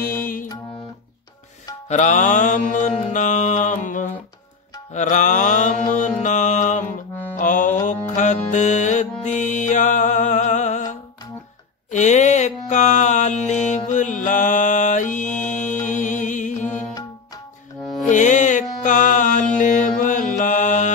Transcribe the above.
राम नाम, राम नाम औखद दिया, एका लिव लाई, एका लिव।